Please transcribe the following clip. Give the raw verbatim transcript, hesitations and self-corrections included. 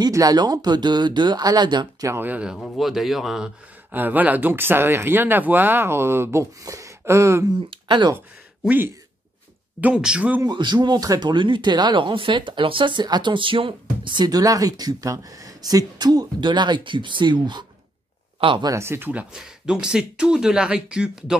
De la lampe de, de Aladdin. Tiens, regarde, on voit d'ailleurs un, un, voilà, donc ça n'a rien à voir. Euh, bon, euh, alors, oui, donc je veux, je vous montrer pour le Nutella. Alors en fait, alors ça c'est, attention, c'est de la récup. Hein. C'est tout de la récup. C'est où? Ah voilà, c'est tout là. Donc c'est tout de la récup dans